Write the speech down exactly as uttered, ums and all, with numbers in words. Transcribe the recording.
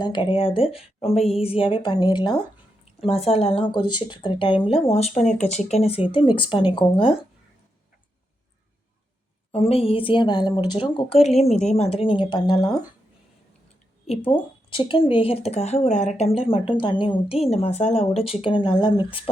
கிடையாது, ரொம்ப ஈஸியாகவே பண்ணிடலாம். மசாலாலாம் கொதிச்சிட்ருக்கிற டைமில் வாஷ் பண்ணியிருக்க சிக்கனை சேர்த்து மிக்ஸ் பண்ணிக்கோங்க. ரொம்ப ஈஸியாக வேலை முடிஞ்சிடும். குக்கர்லேயும் இதே மாதிரி நீங்கள் பண்ணலாம். இப்போது சிக்கன் வேகிறதுக்காக ஒரு அரை டம்ளர் மட்டும் தண்ணி ஊற்றி இந்த மசாலாவோட சிக்கனை நல்லா மிக்ஸ்.